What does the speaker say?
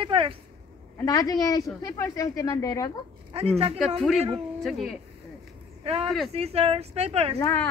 Papers. 나중에 papers 할 때만 내라고? 아니, 자기 그러니까 둘이 못 저기 Rock, scissors, papers. 라.